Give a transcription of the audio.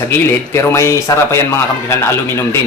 Sa gilid, pero may sara pa yan mga kamukil na aluminum din.